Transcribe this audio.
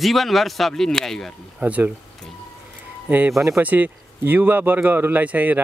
जीवनभर सबले न्याय गर्ने। हजुर। ए भनेपछि युवा वर्गहरूलाई चाहिँ।